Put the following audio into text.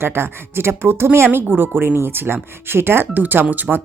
যেটা প্রথমে আমি গুঁড়ো করে নিয়েছিলাম, সেটা 2 চামচ মতো।